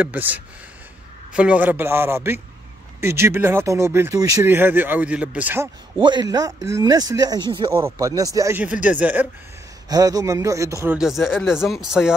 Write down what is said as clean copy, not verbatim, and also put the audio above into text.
يلبس في المغرب العربي، يجيب لهنا طوموبيلته ويشري هذه ويعاود يلبسها. والا الناس اللي عايشين في أوروبا، الناس اللي عايشين في الجزائر، هذو ممنوع يدخلوا الجزائر، لازم سيارة.